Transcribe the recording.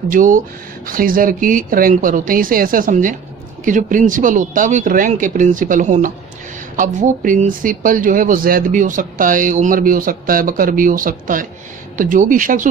जो खिज़र की रैंक पर होते हैं। इसे ऐसा समझें कि जो प्रिंसिपल होता है वो एक रैंक के प्रिंसिपल होना। अब वो प्रिंसिपल जो है वो ज़ैद भी हो सकता है, उमर भी हो सकता है, बकर भी हो सकता है। तो जो भी शख्स